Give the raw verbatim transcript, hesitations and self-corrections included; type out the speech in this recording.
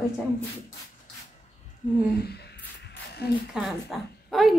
Voy a echar un poquito. Mm, me encanta. Ay,